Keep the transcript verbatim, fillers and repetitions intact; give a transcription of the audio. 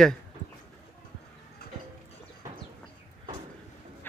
है।